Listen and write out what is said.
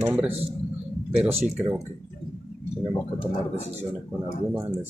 Nombres, pero sí creo que tenemos que tomar decisiones con algunos en el